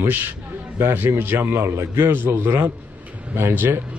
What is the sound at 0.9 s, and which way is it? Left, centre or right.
A man's voice, right.